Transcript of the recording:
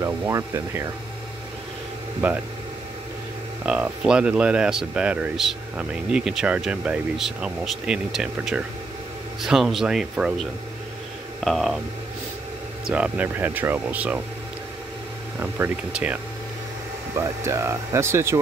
Of warmth in here. But flooded lead acid batteries, I mean, you can charge them babies almost any temperature as long as they ain't frozen. So I've never had trouble, so I'm pretty content. But that situation.